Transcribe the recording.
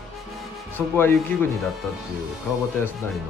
そこは雪国だったっていう川端康成の。